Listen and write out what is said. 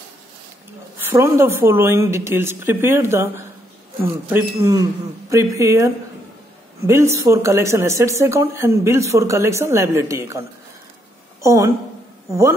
From the following details, prepare bills for collection assets account and bills for collection liability account. On 1